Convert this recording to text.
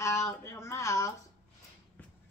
Out their mouth.